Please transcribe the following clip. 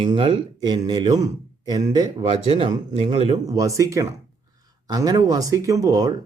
നിങ്ങൾ എന്നിലും എന്റെ വചനം നിങ്ങളിലും വസിക്കണം. അങ്ങനെ വസിക്കുമ്പോൾ